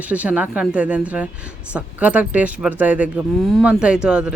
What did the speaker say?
ಎಷ್ಟು ಚೆನ್ನಾಗಿ ಕಾಣ್ತಾಯಿದೆ ಅಂದರೆ ಸಖತ್ತಾಗಿ ಟೇಸ್ಟ್ ಬರ್ತಾಯಿದೆ, ಗಮ್ ಅಂತಾಯಿತು. ಆದರೆ.